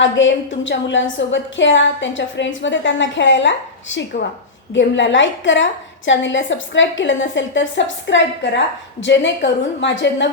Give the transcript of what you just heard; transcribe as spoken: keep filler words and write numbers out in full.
हा गेम तुमच्या मुलांसोबत खेळा, त्यांच्या फ्रेंड्समध्ये त्यांना खेळायला शिकवा. गेमला लाईक करा, चॅनलला सबस्क्राईब केलं नसेल तर सबस्क्राईब करा, जेणेकरून माझे नवीन.